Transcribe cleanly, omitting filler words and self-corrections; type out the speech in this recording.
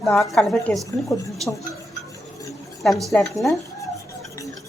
బాగా కలబెట్టేసుకుని కొంచెం లమ్స్ లేకుండా.